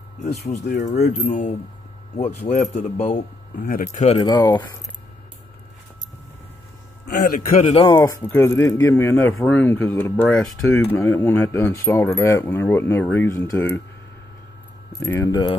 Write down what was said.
This was the original, what's left of the bolt. I had to cut it off. I had to cut it off because it didn't give me enough room because of the brass tube, and I didn't want to have to unsolder that when there wasn't no reason to. And